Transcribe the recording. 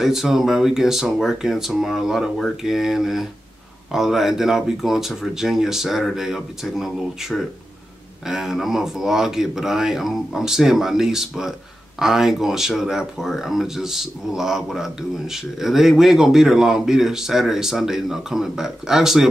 Stay tuned, man. We getting some work in tomorrow. A lot of work in and all that. And then I'll be going to Virginia Saturday. I'll be taking a little trip. And I'm gonna vlog it, but I'm seeing my niece, but I ain't gonna show that part. I'm gonna just vlog what I do and shit. We ain't gonna be there long. Be there Saturday, Sunday, and I'm coming back. Actually,